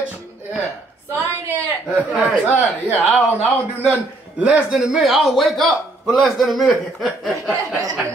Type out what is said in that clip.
Yeah. Sign it. Sign it. Yeah, I don't do nothing less than a million. I don't wake up for less than a million.